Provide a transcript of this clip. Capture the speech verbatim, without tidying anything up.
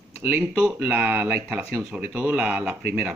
Lento la, la instalación, sobre todo la, las primeras.